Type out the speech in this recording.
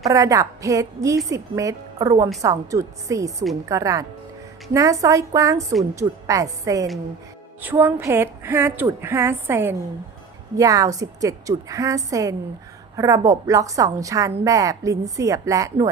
ประดับเพชร 20 เม็ด รวม 2.40 กะรัต หน้าสร้อยกว้าง 0.8 เซน ช่วงเพชร 5.5 เซน ยาว 17.5 เซน ระบบล็อก 2 ชั้นแบบลิ้นเสียบและหนวด